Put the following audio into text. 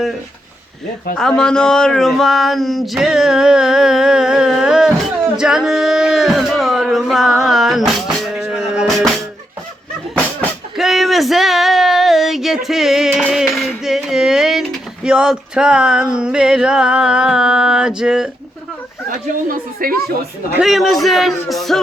Aman ormancı, canım ormancı. Köyümüze getirdin yoktan bir acı. Acı olmasın, sevinç olsun. Köyümüzün su.